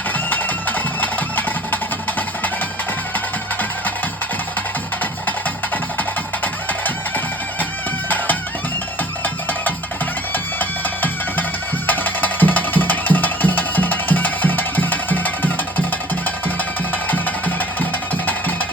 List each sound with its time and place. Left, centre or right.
0.1 s music: left
5.7 s music: left
9.2 s music: left
17.1 s music: left